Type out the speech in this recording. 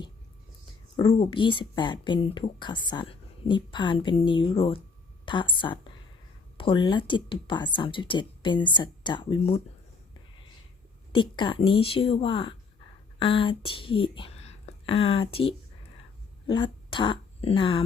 รูป 28 เป็นทุกขสัจ นิพพานเป็นนิโรธสัจ ผลจิตตุปบาท 37 เป็นสัจจวิมุตติ ติกะนี้ชื่อว่า อาทิรัตถนา